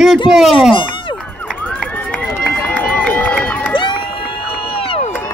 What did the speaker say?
Here it for.